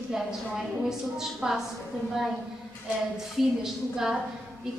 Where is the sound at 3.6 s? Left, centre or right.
Centre.